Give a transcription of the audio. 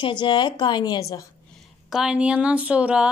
Bişəcək, qaynayacaq. Qaynayandan sonra.